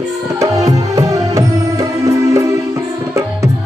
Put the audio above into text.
(no speech)